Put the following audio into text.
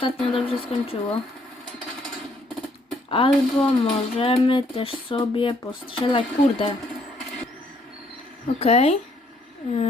Ostatnio dobrze skończyło. Albo możemy też sobie postrzelać. Kurde. Okej.